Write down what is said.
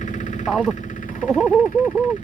Aldım.